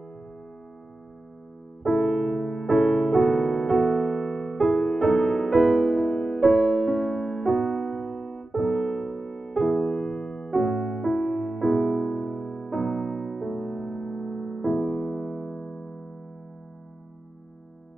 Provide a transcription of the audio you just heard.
(no speech)